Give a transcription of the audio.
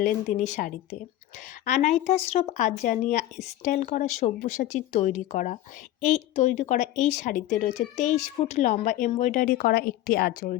তিনি শাড়িতে। আনাইতা শ্রফ আদজানিয়া স্টাইল করা সব্যসাচীর তৈরি করা এই শাড়িতে রয়েছে 23 ফুট লম্বা এমব্রয়ডারি করা একটি আঁচল।